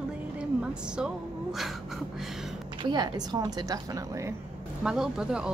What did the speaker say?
It in my soul. But yeah, it's haunted, definitely. My little brother.